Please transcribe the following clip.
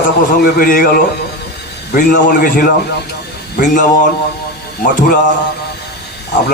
প্রসঙ্গে বেরিয়ে গেল। বৃন্দাবন গেছিলাম, বৃন্দাবন, মথুরা। আপনার।